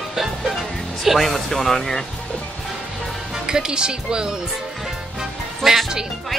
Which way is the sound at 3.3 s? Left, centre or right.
Centre.